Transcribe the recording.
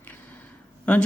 Önce